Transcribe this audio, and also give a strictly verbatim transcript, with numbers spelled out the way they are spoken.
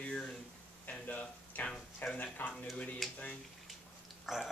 Here and, and uh, kind of having that continuity and thing? I,